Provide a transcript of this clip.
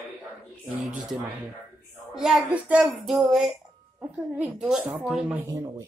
And you just did my hair. Yeah, I can still do it. I can do it. Stop putting my hand away.